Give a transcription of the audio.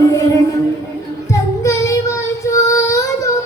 തങ്ങളി.